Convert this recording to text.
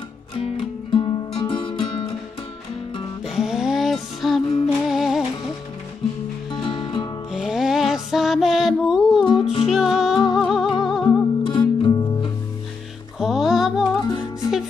Bésame, bésame mucho, como si.